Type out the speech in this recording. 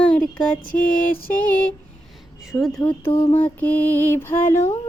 কাছে এসে শুধু তোমাকেই ভালো।